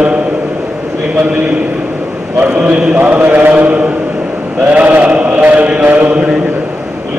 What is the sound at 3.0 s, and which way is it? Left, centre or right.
Mantra, right.